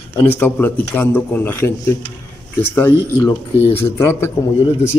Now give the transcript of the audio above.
Han estado platicando con la gente que está ahí y lo que se trata, como yo les decía,